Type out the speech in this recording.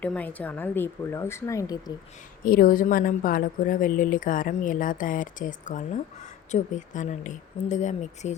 To my channel Deepu vlogs 93. ఈరోజు మనం పాలకూర వెల్లుల్లి కారం ఎలా తయారు చేసుకోవాలో చూపిస్తానండి. ముందుగా మిక్సీ.